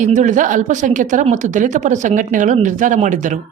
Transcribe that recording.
ಹಿಂದುಳಿದ, ಅಲ್ಪಸಂಖ್ಯಾತರ ಮತ್ತು ದಲಿತ ಪರ ಸಂಘಟನೆಗಳು ನಿರ್ಧಾರ ಮಾಡಿದ್ದರು.